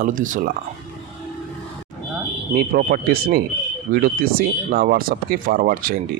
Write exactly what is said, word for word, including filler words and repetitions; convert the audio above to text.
నలుదిశలా. మీ ప్రాపర్టీస్ని video తీసి నా వాట్సాప్కి ఫార్వర్డ్ చేయండి.